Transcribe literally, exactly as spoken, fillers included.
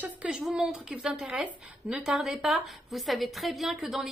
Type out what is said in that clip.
Chose que je vous montre qui vous intéresse, ne tardez pas. Vous savez très bien que dans les